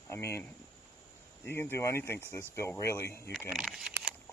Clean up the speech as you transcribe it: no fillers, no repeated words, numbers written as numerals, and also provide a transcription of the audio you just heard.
I mean, you can do anything to this bill, really. You can